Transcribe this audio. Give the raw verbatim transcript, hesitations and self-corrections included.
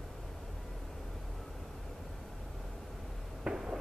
(no speech)